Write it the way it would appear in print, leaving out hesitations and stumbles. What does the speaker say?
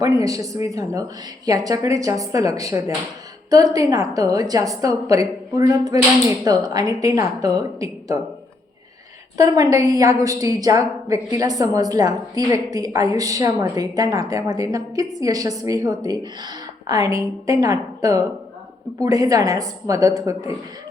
आपण यशस्वी झालं याच्याकडे जास्त लक्ष द्या, तर ते नातं जास्त परिपूर्णत्वेला नेतं आणि ते नातं टिकतं. तर मंडळी, या गोष्टी ज्या व्यक्तीला समजल्या ती व्यक्ती आयुष्यामध्ये त्या नात्यामध्ये नक्कीच यशस्वी होते आणि ते नातं पुढे जाण्यास मदत होते.